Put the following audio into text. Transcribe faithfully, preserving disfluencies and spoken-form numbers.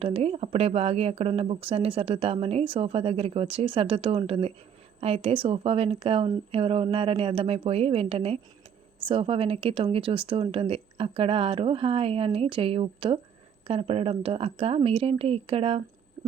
ఉంటుంది. అప్పుడే బాగి అక్కడున్న బుక్స్ అన్ని సర్దుతామని సోఫా దగ్గరికి వచ్చి సర్దుతూ ఉంటుంది. అయితే సోఫా వెనుక ఎవరో ఉన్నారని అర్థమైపోయి వెంటనే సోఫా వెనక్కి తొంగి చూస్తూ ఉంటుంది. అక్కడ ఆరు హాయ్ అని చెయ్యి ఊపుతూ కనపడడంతో, అక్క మీరేంటి ఇక్కడ?